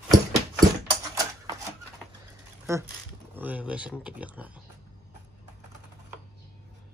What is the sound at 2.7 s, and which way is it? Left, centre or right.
Speech, centre.